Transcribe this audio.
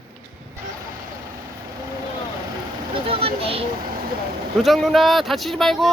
효정 언니. 도정 누나 다치지 말고.